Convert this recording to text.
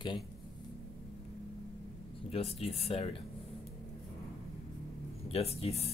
Okay, just this area, just this.